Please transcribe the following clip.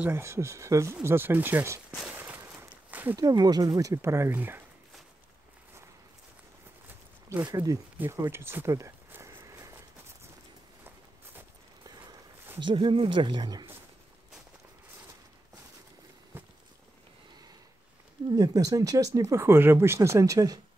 За санчасть. Хотя, может быть, и правильно. Заходить не хочется туда. Заглянуть заглянем. Нет, на санчасть не похоже. Обычно санчасть.